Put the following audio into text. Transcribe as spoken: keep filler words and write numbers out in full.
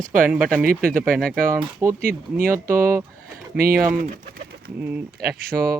করেন, বাট আমি রিপ্লাই দিতে পারি না, কারণ প্রতিনিয়ত মিনিমাম একশো।